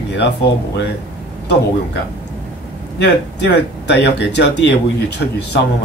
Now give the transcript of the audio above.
其他科目咧，都冇用㗎。因為第二學期之後啲嘢會越出越深啊嘛。